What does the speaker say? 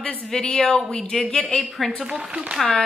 This video, we did get a printable coupon.